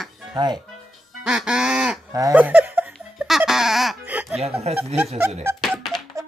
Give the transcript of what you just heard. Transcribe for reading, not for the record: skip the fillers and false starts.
はい。はい。嫌がらせでしょ、それ。